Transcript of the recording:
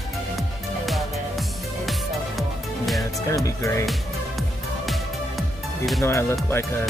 I love it. It's so cool. Yeah, it's gonna be great. Even though I look like a